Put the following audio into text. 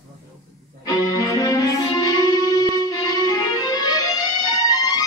(no speech)